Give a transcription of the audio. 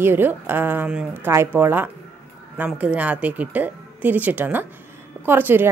ഈ ഒരു കായ്പോള നമുക്കിതിനകത്തേക്കിട്ട് തിരിച്ചിട്ടൊന്ന് കുറച്ചൊരു